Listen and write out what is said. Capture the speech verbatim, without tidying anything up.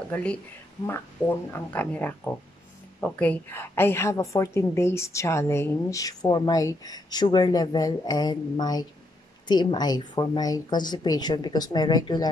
Gali, ma-on ang camera ko. Okay, I have a fourteen days challenge for my sugar level and my T M I for my constipation because my regular